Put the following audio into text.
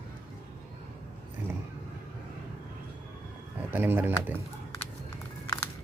Ano. Ay, tanim na rin natin.